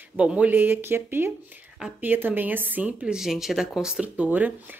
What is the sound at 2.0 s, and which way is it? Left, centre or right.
Speech, right.